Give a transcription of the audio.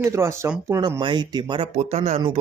મિત્રો, આ સંપૂર્ણ માહિતી મારા પોતાના અનુભવ.